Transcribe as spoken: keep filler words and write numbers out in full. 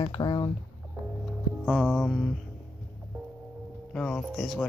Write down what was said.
Background. Um, I don't know if this is what.